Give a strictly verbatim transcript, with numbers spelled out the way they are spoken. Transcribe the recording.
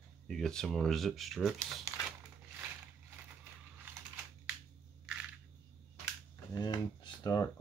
You get some more zip strips. And start.